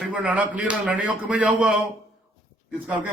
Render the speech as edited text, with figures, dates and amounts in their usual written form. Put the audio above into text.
لینا، کلیئر لینی، اوہ کیویں جاؤ گا اوہ؟ اس کر کے۔